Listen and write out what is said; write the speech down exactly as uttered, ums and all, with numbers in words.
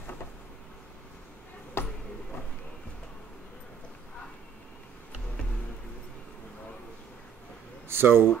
So.